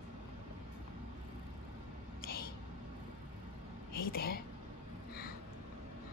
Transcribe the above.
Hey. Hey there.